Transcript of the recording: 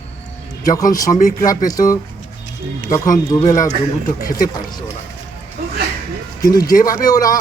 যখন শ্রমিকরা পেত তখন দুবেলা দুমুঠো খেতে পারত ওরা, কিন্তু যেভাবে ওরা।